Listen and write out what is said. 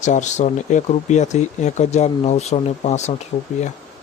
401 રૂપિયાથી 1965 રૂપિયા.